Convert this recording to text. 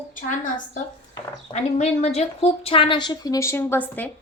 खूप छान असतं आणि मेन म्हणजे खूप छान अशी फिनिशिंग बसते.